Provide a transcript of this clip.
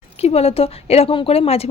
কি বলতো, এরকম করে মাঝে।